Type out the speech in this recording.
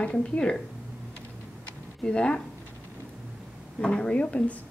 My computer. Do that, and it reopens.